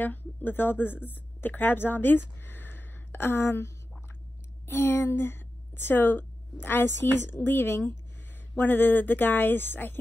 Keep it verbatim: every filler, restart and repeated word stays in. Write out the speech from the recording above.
With all the, the crab zombies. Um, and so as he's leaving, one of the, the guys, I think.